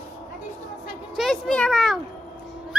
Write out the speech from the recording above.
Chase me around.